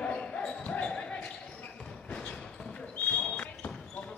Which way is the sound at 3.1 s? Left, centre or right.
Left.